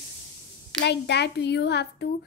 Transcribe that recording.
Like that you have to.